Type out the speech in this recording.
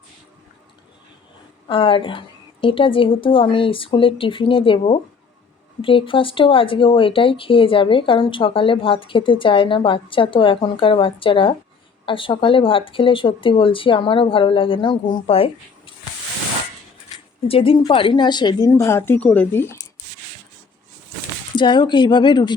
আর এটা যেহেতু আমি স্কুলের টিফিনে দেব, ব্রেকফাস্টেও আজকে ও এটাই খেয়ে যাবে, কারণ সকালে ভাত খেতে চায় না বাচ্চা তো, এখনকার বাচ্চারা। আর সকালে ভাত খেলে সত্যি বলছি আমারও ভালো লাগে না, ঘুম পায়। যেদিন পারি না সেদিন ভাতই করে দিই। যাই হোক, এইভাবে রুটি।